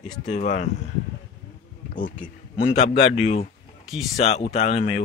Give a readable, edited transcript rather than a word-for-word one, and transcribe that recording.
Esteve Valmont. Ok. Moun k ap gade yo, kisa ou ta renmen yo.